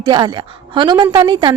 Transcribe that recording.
आल्या. हनुमंतांनी त्यांना.